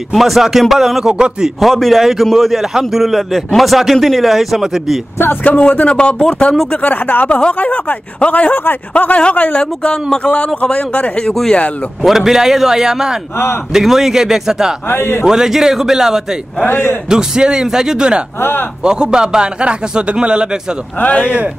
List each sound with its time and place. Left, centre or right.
0.1 s a man's voice: centre
1.1 s a man's voice: centre
1.6 s a man's voice: centre
5.4 s speech: left
7.2 s speech: left
12.0 s a man's voice: centre
14.9 s a man's voice: left
15.2 s a man's voice: centre
16.6 s a man's voice: left
17.1 s a man's voice: centre